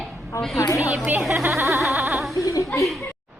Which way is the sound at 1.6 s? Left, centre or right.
Right.